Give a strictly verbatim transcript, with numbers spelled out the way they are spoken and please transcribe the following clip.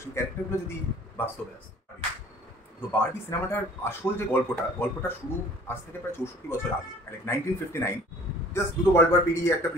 সেই ক্যারেক্টারগুলো যদি বাস্তবে আসতো। তো বারবি সিনেমাটার আসল যে গল্পটা, গল্পটা শুরু আজ থেকে প্রায় চৌষট্টি বছর আগে, like nineteen fifty nine, just দুটো ওয়ার্ল্ড ওয়ার পেরিয়ে একটা।